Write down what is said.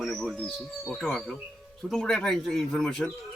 মানে ভুল দিয়েছি, ওটাও আসলো ছোটো মোটো একটা ইনফরমেশন।